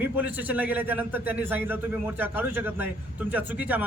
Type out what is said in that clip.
मी police स्टेशनला गेल्याच्या नंतर त्यांनी सांगितलं, तुम्ही मोर्चा काढू शकत नाही, तुमच्या चुकीच्या.